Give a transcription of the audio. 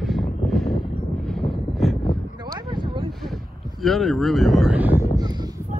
The wipers are really pretty. Yeah, they really are.